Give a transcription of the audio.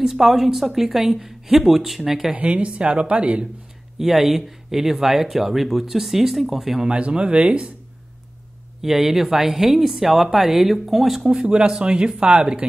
Principal, a gente só clica em Reboot, né, que é reiniciar o aparelho. E aí ele vai aqui, ó, Reboot to System, confirma mais uma vez. E aí ele vai reiniciar o aparelho com as configurações de fábrica.